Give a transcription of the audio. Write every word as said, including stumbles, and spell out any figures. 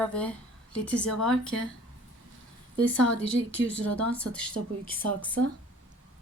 Ve Letizia var ki ve sadece iki yüz liradan satışta bu iki saksı.